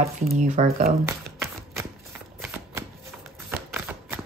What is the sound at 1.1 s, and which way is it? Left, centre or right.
Typewriter, centre.